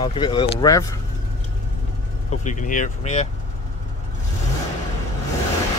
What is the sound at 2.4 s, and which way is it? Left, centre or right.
Speech, left.